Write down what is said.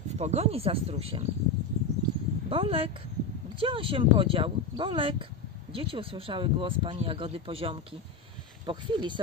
W pogoni za strusiem. Bolek! Gdzie on się podział? Bolek! Dzieci usłyszały głos pani Jagody Poziomki. Po chwili.